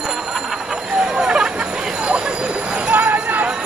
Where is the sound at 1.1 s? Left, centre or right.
Centre.